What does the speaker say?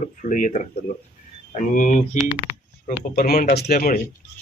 फुलं येत राहतात बघा. आणि ही रोपं परमनंट असल्यामुळे.